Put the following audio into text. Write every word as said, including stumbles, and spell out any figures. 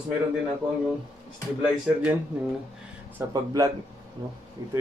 Meron din ako yung stabilizer din yung sa pag-vlog, no? Ito.